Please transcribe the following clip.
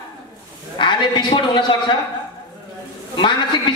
हाले विस्फोट हुन सक्छ, मानसिक।